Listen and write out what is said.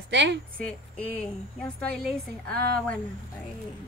¿Usted? Sí, y yo estoy lista. Ah, bueno, ahí.